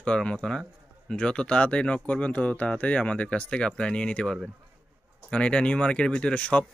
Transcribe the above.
করার মতো না। যত তাড়াতাড়ি নক করবেন তত তাড়াতাড়ি আমাদের কাছ থেকে আপনারা নিয়ে নিতে পারবেন, কারণ এটা নিউ মার্কেটের ভিতরে সব।